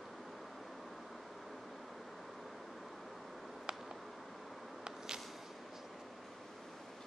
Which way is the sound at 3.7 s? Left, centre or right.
Right.